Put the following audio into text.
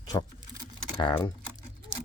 ช็อก ขามัน